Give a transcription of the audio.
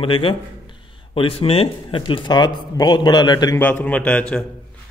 कमरे का, और इसमें साथ बहुत बड़ा latrine bathroom attach है।